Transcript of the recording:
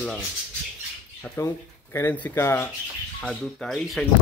Lá. Já estão querendo ficar adulta aí, saindo.